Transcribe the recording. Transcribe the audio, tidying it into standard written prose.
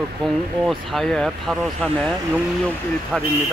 054-853-6618입니다.